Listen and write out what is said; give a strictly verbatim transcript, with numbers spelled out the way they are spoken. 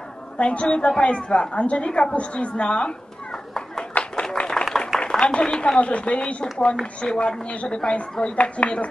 Tańczyły dla Państwa Angelika Puścizna. Angelika, możesz wyjść, ukłonić się ładnie, żeby Państwo i tak Cię nie